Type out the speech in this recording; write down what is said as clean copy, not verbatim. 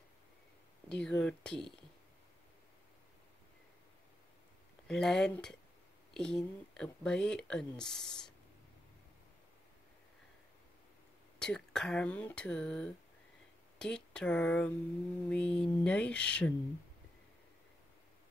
Dignity. Land in abeyance. To come to determination.